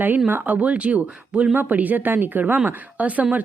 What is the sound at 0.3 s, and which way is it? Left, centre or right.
Speech, right.